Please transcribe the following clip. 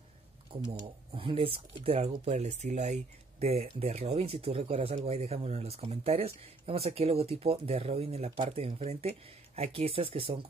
Como un scooter, algo por el estilo ahí de Robin. Si tú recuerdas algo ahí, déjamelo en los comentarios. Vemos aquí el logotipo de Robin en la parte de enfrente. Aquí estas que son